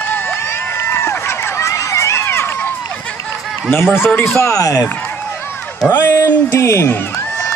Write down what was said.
Number 35, Ryan Dean.